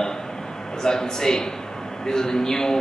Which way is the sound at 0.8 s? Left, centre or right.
Left.